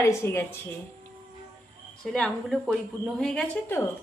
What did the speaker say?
এসে গেছে। আসলে আমগুলো পরিপূর্ণ হয়ে গেছে তো।